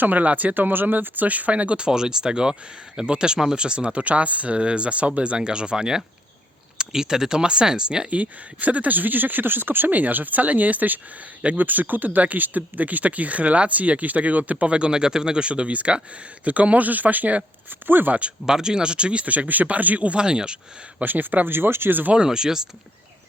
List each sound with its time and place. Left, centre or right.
0.0 s speech: right; by 8.0 s centre
8.1 s speech: right
18.4 s speech: centre
21.0 s speech: right
22.1 s speech: centre